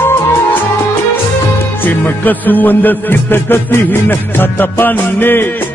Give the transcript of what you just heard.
පෙමක සුවඳ සිතක සිහින සතපන්නේ.